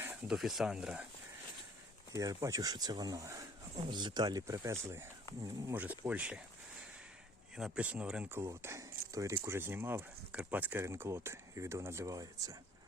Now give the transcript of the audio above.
До Фісандра. Я бачу, що це вона. З Італії привезли, може, з Польщі. І написано Ренклод. Той рік уже знімав, Карпатський Ренклод, відео називається.